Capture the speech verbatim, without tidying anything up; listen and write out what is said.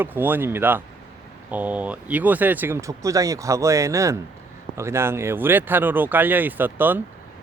공원입니다. 어, 이곳에 지금 족구장이 과거에는 그냥 예, 우레탄으로 깔려 있었던.